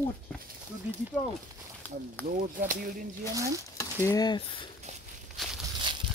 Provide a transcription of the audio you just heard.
To dig it out. And loads of buildings here, man. Yes.